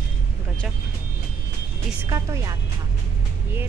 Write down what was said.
गजब, इसका तो याद था, ये।